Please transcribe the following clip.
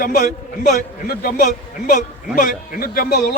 50 50 850 50 80 850.